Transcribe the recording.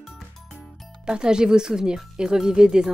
Partagez vos souvenirs et revivez des